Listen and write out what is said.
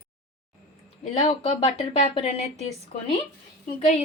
ఇలా ఒక butter paper అనేది తీసుకొని ఇంకా.